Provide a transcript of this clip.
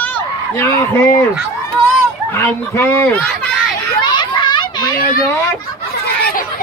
Nho khô, hồng khô, me dốt.